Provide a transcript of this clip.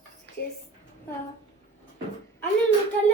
Just. Anne, Nutella.